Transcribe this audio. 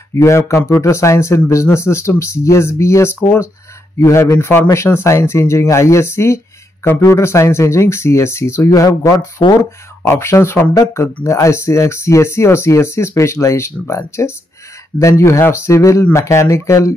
You have Computer Science and Business Systems CSBS course. You have Information Science Engineering ISC, Computer Science Engineering CSC. So you have got four options from the CSC or CSC specialization branches. Then you have Civil, Mechanical,